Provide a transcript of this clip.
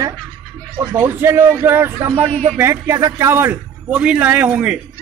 और बहुत से लोग जो है सुदामा जी को भेंट किया था चावल, वो भी लाए होंगे।